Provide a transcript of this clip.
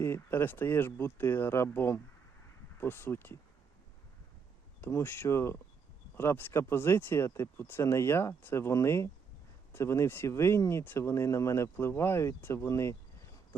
Ти перестаєш бути рабом, по суті. Тому що рабська позиція, типу, це не я, це вони всі винні, це вони на мене впливають, це вони.